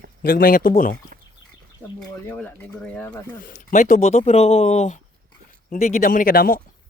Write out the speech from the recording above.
Gagmay nga tubo, no? Sa buhol ya, wala ni Gorea ba? May tubo to pero hindi gid amo ni kadamo.